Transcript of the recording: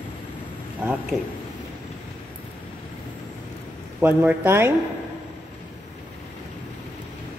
Okay. One more time.